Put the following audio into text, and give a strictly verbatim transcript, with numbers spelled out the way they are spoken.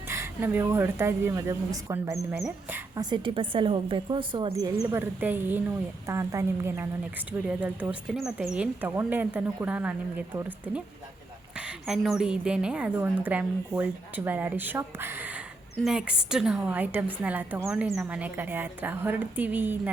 ನಾವು ಇವಾಗ ಹೊರಡ್ತಾ ಇದ್ವಿ ಮದುವೆ ಮುಗಿಸ್ಕೊಂಡು ಬಂದಮೇಲೆ. ಸಿಟಿ ಬಸ್ಸಲ್ಲಿ ಹೋಗಬೇಕು. ಸೊ ಅದು ಎಲ್ಲಿ ಬರುತ್ತೆ, ಏನು ಎತ್ತ ಅಂತ ನಿಮಗೆ ನಾನು ನೆಕ್ಸ್ಟ್ ವೀಡಿಯೋದಲ್ಲಿ ತೋರಿಸ್ತೀನಿ. ಮತ್ತು ಏನು ತೊಗೊಂಡೆ ಅಂತಲೂ ಕೂಡ ನಾನು ನಿಮಗೆ ತೋರಿಸ್ತೀನಿ. ಆ್ಯಂಡ್ ನೋಡಿ, ಇದೇನೆ ಅದು ಒಂದು gram gold jewellery shop. Next ನಾವು ಐಟಮ್ಸ್ನೆಲ್ಲ ತೊಗೊಂಡು ನಮ್ಮ ಮನೆ ಕಡೆ ಹತ್ರ ಹೊರಡ್ತೀವಿ.